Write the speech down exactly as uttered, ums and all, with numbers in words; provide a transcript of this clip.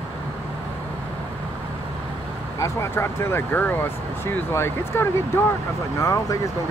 That's why I tried to tell that girl. I, she was like, it's gonna get dark. I was like, no, I don't think it's gonna